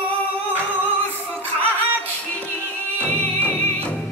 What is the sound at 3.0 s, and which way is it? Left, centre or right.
Music, left.